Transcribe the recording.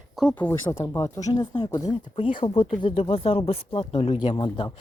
Кропу вийшло так багато, вже не знаю куди. Знаєте, поїхав би туди до базару, безплатно людям віддав.